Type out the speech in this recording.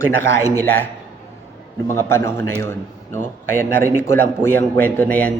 Kinakain nila noong mga panahon na yon, no? Kaya narinig ko lang po yung kwento na yan.